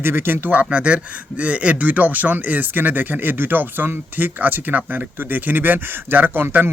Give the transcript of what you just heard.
দিবে। কিন্তু আপনাদের এই দুইটা অপশন এই স্ক্রিনে দেখেন, এই দুইটা অপশন ঠিক আছে কিনা আপনারা একটু দেখে নেবেন। যারা কন্টেন্ট।